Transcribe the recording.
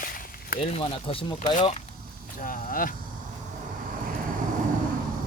엘무 하나 더 심을까요? 자.